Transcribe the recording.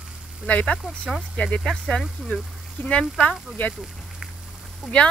Vous n'avez pas conscience qu'il y a des personnes qui n'aiment pas vos gâteaux. Ou bien